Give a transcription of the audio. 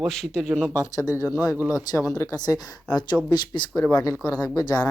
শীতের জন্য বাচ্চাদের জন্য এগুলো হচ্ছে আমাদের কাছে 24 পিস করে বান্ডিল করা থাকবে। যারা